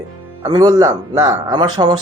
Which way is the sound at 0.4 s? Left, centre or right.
Centre.